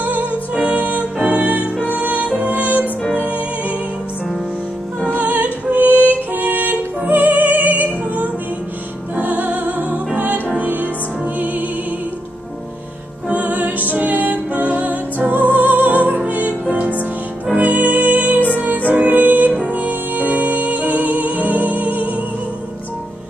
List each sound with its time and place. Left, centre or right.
0.0 s music: right
5.0 s music: right
13.3 s music: right